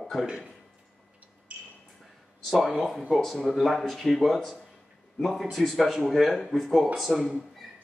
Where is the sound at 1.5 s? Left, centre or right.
Right.